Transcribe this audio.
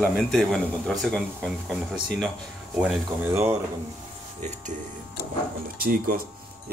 Solamente, bueno, encontrarse con los vecinos o en el comedor, con los chicos.